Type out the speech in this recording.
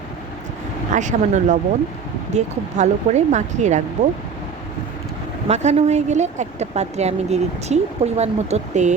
আর সামান্য লবণ দিয়ে খুব ভালো করে মাখিয়ে রাখবো। মাখানো হয়ে গেলে একটা পাত্রে আমি দিয়ে দিচ্ছি পরিমাণ মতো তেল।